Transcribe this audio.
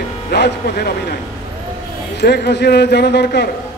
রাজপথে নামি নাই। শেখ হাসিনার জানা দরকার।